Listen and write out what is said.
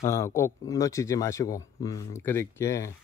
꼭 놓치지 마시고 그렇게.